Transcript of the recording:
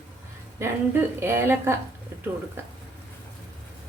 2 ഏലക്ക ഇട്ട് കൊടുക്കുക.